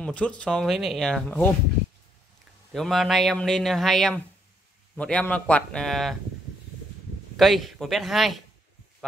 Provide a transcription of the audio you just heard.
Một chút so với lại hôm. Thì hôm nay em lên hai em, một em quạt cây 1m2.